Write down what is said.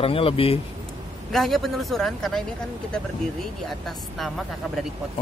Lebih Nggak hanya penelusuran, karena ini kan kita berdiri di atas nama Kakak Beradik Podcast.